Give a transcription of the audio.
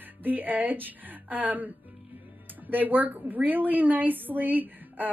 the edge. They work really nicely.